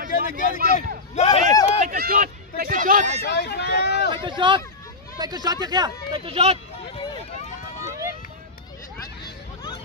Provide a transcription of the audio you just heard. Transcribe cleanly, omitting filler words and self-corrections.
Again, again, again. Hey, take a shot! Take a shot! Take a shot! Take a shot, Yahya! Take a shot!